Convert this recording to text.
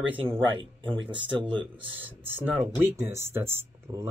Everything right and we can still lose. It's not a weakness, that's